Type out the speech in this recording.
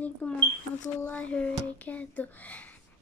عليكم ورحمة الله وبركاته.